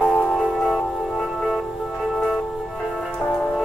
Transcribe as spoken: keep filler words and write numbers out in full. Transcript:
(no speech)